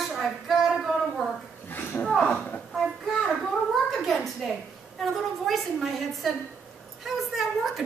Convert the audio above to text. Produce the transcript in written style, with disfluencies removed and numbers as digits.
I've got to go to work. Oh, I've got to go to work again today. And a little voice in my head said, how's that working?